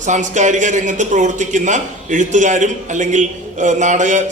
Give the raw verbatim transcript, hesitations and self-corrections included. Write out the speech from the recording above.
സാംസ്കാരിക രംഗത്ത് പ്രവർത്തിക്കുന്ന എഴുത്തുകാരും അല്ലെങ്കിൽ ഏഹ്, നാടക.